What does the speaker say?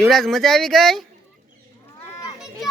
યુવરાજ, મજા આવી ગઈ?